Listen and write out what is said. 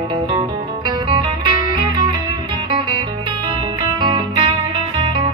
(no speech)